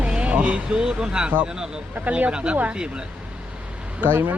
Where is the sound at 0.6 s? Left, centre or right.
Right.